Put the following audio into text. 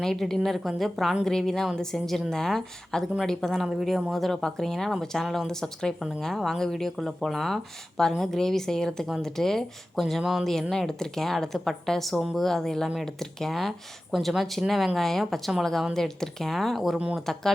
Night டின்னருக்கு வந்து prawn gravy தான் வந்து செஞ்சுருந்தேன். அதுக்கு முன்னாடி இப்போ தான் நம்ம வீடியோ முதல்ல பார்க்குறீங்கன்னா நம்ம சேனலை வந்து சப்ஸ்கிரைப் பண்ணுங்கள். வாங்க வீடியோக்குள்ளே போகலாம். பாருங்கள், கிரேவி செய்கிறதுக்கு வந்துட்டு கொஞ்சமாக வந்து எண்ணெய் எடுத்திருக்கேன். அடுத்து பட்டை, சோம்பு அது எல்லாமே எடுத்திருக்கேன். கொஞ்சமாக சின்ன வெங்காயம், பச்சை மிளகா வந்து எடுத்திருக்கேன். ஒரு 3 தக்காளி.